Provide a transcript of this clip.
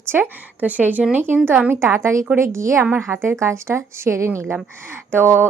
তো সেই জন্যেই কিন্তু আমি তাড়াতাড়ি করে গিয়ে আমার হাতের কাজটা সেরে নিলাম। তো।